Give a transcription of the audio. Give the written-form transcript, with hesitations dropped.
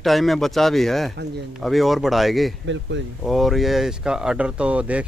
Time में बचा भी है। हाँ जी, हाँ जी। अभी और बढ़ाएगी। बिल्कुल जी। और ये इसका अडर तो देख।